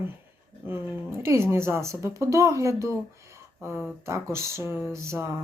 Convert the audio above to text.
Різні засоби по догляду, також за